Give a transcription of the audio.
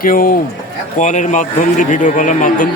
কেউ কলের মাধ্যম দিয়ে, ভিডিও কলের মাধ্যম।